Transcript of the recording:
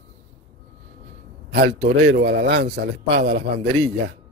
Al torero, a la lanza, a la espada, a las banderillas.